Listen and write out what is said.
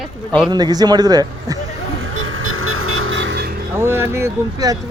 ಅವ್ರು ನಿನ್ನ ಈಸಿ ಮಾಡಿದರೆ. ಅವು ಅಲ್ಲಿ ಗುಂಪಿ ಹಚ್ಚ.